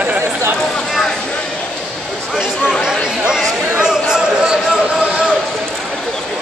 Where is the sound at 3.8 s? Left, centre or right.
Centre.